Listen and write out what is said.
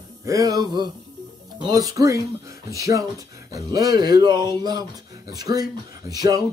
Ever. Oh, scream and shout and let it all out. And scream and shout.